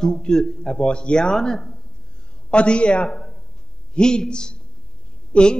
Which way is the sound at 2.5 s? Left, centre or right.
Left.